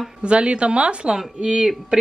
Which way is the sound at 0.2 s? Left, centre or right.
Right.